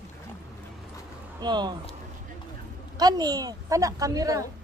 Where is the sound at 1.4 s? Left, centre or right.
Centre.